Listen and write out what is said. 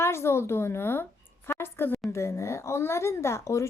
Farz olduğunu, farz kılındığını, onların da oruç